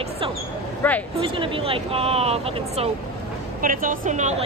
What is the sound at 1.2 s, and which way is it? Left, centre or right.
A woman's voice, centre.